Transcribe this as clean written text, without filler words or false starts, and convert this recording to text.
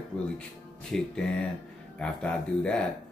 Really kicked in. After I do that,